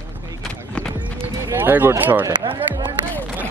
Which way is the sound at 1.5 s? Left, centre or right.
Right.